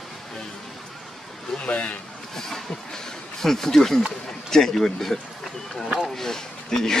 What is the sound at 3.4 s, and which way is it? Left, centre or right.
Speech, centre.